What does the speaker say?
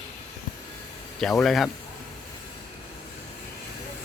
แจ๋วเลยครับ